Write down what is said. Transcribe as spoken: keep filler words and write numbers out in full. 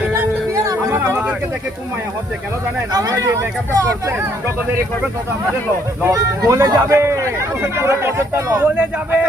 আমার আমাদেরকে দেখে খুব মায়া হচ্ছে, কেন জানেন? আমরা যে মেকআপটা করছেন, যত দেরি করবেন তত আমাদের লস গলে যাবে, পুরো বছরটা লস। গলে যাবে।